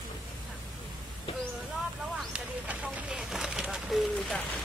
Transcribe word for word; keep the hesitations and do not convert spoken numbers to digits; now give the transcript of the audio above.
เออรอบระหว่างสะดือกับช่องเพศ สะดือกับ